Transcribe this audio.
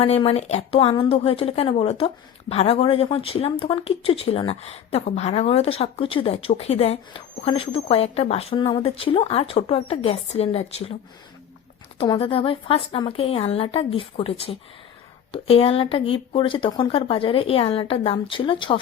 মানে মানে এত আনন্দ হয়েছিল কেন বলো তো? ভাড়া ঘরে যখন ছিলাম তখন কিচ্ছু ছিল না। দেখো ভাড়া ঘরে তো সব কিছু দেয়, চোখে দেয়, ওখানে শুধু কয়েকটা বাসন আমাদের ছিল আর ছোট একটা গ্যাস সিলিন্ডার ছিল। তোমাদের দাদাভাই ফার্স্ট আমাকে এই আলনাটা গিফট করেছে। তো এই আলনাটা গিফট করেছে, তখনকার বাজারে এই আলনাটার দাম ছিল 600।